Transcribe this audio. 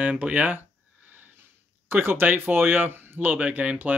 But yeah, quick update for you, a little bit of gameplay.